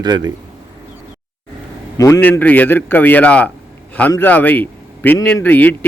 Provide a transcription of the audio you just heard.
முன்னின்று எதிர்க்கவியலா ஹம்சாவை பின்னின்று ஈட்டி.